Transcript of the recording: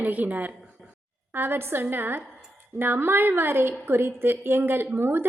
அணுகினார். அவர் சொன்னார், நம்மாழ்வாரை குறித்து எங்கள் மூத